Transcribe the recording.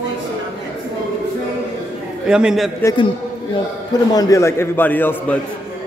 Yeah, I mean, they can, you know, put them on there like everybody else, but.